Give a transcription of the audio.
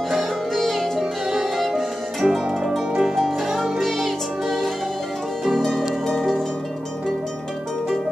Help me tonight, man. Help me tonight.